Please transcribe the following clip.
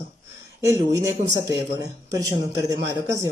E lui ne è consapevole, perciò non perde mai l'occasione.